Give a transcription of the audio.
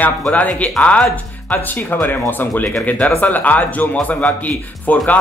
आपको बता दें कि आज अच्छी खबर है मौसम को लेकर के। दरअसल आज जो मौसम विभाग की फोरकास्ट।